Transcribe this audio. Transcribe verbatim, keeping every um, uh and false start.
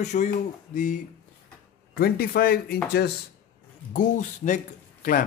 Show you the twenty-five inches gooseneck clamp.